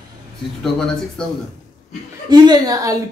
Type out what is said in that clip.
Si tutakuwa na 6000. Ile.